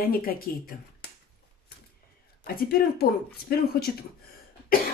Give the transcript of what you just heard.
Они какие-то. А теперь он помнит, теперь он хочет.